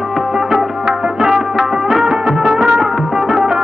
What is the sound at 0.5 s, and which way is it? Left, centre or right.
Music, right.